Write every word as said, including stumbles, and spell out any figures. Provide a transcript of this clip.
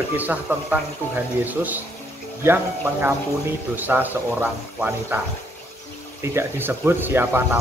Berkisah tentang Tuhan Yesus yang mengampuni dosa seorang wanita. Tidak disebut siapa.